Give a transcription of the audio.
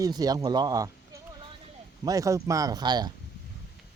ยินเสียงหัวเราะอ่ะ เสียงหัวเราะนั่นแหละ ไม่เขามากับใครอ่ะ?